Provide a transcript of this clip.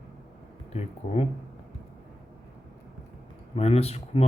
되어 있고 마이너스 1,